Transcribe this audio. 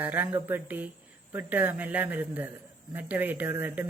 ரங்குப்பெட்டி, பெட்டகம் எல்லாம் இருந்தது. மற்றவையிட்ட ஒரு தட்டும்.